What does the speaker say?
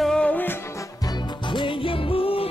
When you move.